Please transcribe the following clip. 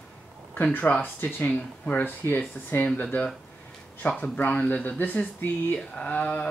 Contrast stitching, whereas here it's the same leather, chocolate brown leather. This is the